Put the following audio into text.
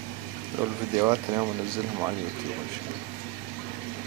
الفيديوهات اليوم انزلهم على اليوتيوب ان شاء الله.